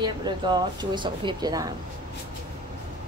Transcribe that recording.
ឬក៏ជួយសុខភាពជាដើម។